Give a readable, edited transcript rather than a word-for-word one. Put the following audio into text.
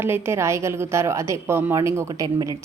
అయితే రాయగలుగుతారో, అదే మార్నింగ్ ఒక 10 మినిట్స్.